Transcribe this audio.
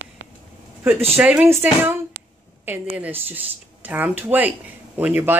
Put the shavings down, and then it's just time to wait. When your body